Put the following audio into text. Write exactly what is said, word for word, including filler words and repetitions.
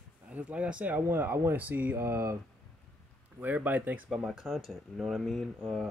Like I said, I want I want to see uh, what everybody thinks about my content. You know what I mean? Uh,